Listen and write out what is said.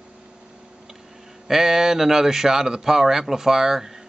And another shot of the power amplifier.